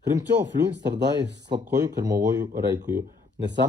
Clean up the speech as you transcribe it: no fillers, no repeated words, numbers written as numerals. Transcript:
Крім цього, Флюенс страдає слабкою кермовою рейкою, не.